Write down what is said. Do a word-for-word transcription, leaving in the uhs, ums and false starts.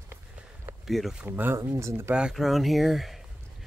Beautiful mountains in the background here.